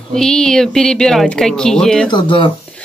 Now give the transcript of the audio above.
И перебирать какие. Вот это да.